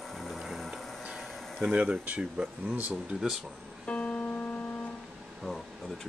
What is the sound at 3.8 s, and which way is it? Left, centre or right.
Music, left.